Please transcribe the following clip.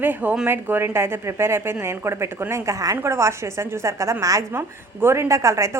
Home made గోరింట అయితే prepare అయిపోయింది. నేను కూడా పెట్టుకున్నా. ఇంకా హ్యాండ్ కూడా వాష్ చేశాను. చూసారు కదా, మాక్సిమం గోరింటా కలర్ అయితే.